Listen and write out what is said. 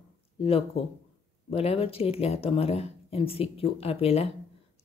લખો. બરાબર છે? એટલે આ તમારા એમસીક્યુ આપેલા.